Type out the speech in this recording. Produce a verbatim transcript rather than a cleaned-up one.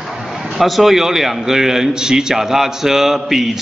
他说有两个人骑脚踏车，彼。